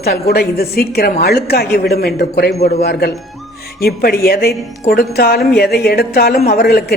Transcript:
கூட இது சீக்கிரம் அழுக்காகிவிடும் என்று குறைபடுவார்கள். இப்படி எதை கொடுத்தாலும் எதை எடுத்தாலும் அவர்களுக்கு.